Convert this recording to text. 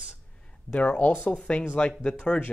There are also things like detergent.